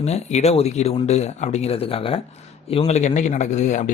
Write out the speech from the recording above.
இடஒதுக்கீடு உண்டு அப்படிங்கிறதுக்காக இவங்களுக்கு என்னைக்கு நடக்குது?